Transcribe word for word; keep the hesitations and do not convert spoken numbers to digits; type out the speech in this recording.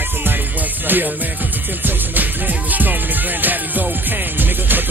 Yeah, man, cause the temptation of the game is stronger than Granddaddy's old cane, nigga. But the